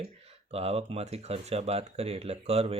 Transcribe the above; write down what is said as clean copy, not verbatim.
તો આવકમાંથી ખર્ચા બાદ કરીએ એટલે કર.